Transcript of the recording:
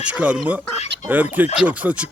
Çıkar mı? Erkek yoksa çık.